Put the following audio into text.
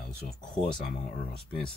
So of course I'm on Errol Spence.